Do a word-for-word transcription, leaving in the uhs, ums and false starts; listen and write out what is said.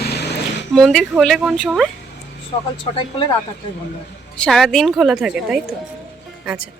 মন্দির খোলে কোন সময়? সকাল ছটায় খোলে, রাত আটটায় বন্ধ হয়। সারাদিন খোলা থাকে, তাই তো? আচ্ছা।